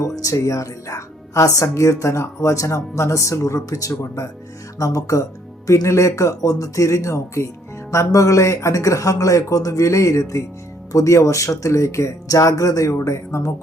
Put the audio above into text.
ചെയ്യാറില്ല. ആ സങ്കീർത്തന വചനം മനസ്സിൽ ഉറപ്പിച്ചുകൊണ്ട് നമുക്ക് പിന്നിലേക്ക് ഒന്ന് തിരിഞ്ഞു നോക്കി നന്മകളെ അനുഗ്രഹങ്ങളെയൊക്കെ ഒന്ന് വിലയിരുത്തി പുതിയ വർഷത്തിലേക്ക് ജാഗ്രതയോടെ നമുക്ക്.